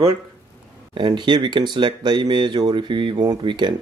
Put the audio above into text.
And here we can select the image, or if we want we can